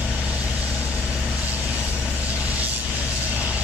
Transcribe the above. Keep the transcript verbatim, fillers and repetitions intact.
(no speech)